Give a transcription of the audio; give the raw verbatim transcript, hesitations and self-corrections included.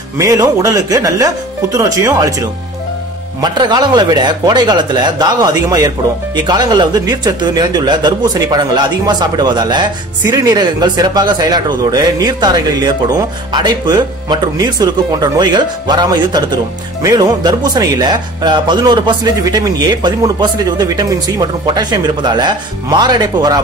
மேலும் உடலுக்கு நல்ல புத்துணர்ச்சியும் அளிச்சிடும். மற்ற காலங்களை விட கோடை காலத்துல தாகம் அதிகமா ஏற்படும். இக்காலங்களில் வந்து நீர்ச்சத்து நிறைந்துள்ள தர்பூசணி பழங்களை அதிகமா சாப்பிடுவதால சிறுநீரகங்கள் சிறப்பாக செயலாற்றுவதோடு நீர்த்தாரைகளில் ஏற்படும் அடைப்பு மற்றும் நீர் சுருக்கு போன்ற நோய்கள் வராம இது தடுத்துடும். மேலும் தர்பூசணியில பதினோரு percentage vitamin A, பதிமூணு பர்சன்டேஜ் வந்து விட்டமின் சி மற்றும் பொட்டாசியம் இருப்பதால மாரடைப்பு வராம.